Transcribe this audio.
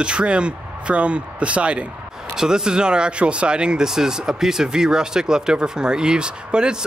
The trim from the siding. So this is not our actual siding. This is a piece of V-Rustic left over from our eaves, but it's